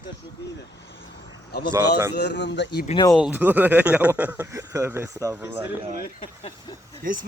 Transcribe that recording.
Çok iyiydi. Ama Zaten- bazılarının da ibne oldu. Ya, tövbe estağfurullah ya. Kesme.